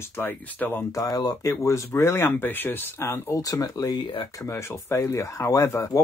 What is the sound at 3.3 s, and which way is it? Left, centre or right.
Speech, left.